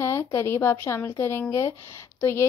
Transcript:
है करीब आप शामिल करेंगे तो ये।